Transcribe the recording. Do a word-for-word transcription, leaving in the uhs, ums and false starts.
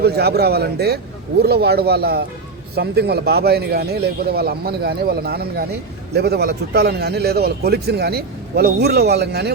Job రావాలంటే ఊర్లో వాడు వాళ్ళ సంథింగ్ వాళ్ళ బాబాయిని కానీ, లేకపోతే వాళ్ళ అమ్మని కానీ, వాళ్ళ నాన్నని కానీ, లేకపోతే వాళ్ళ చుట్టాలను కానీ, లేదా వాళ్ళ కొలీగ్స్ని కానీ, వాళ్ళ ఊర్లో వాళ్ళని కానీ.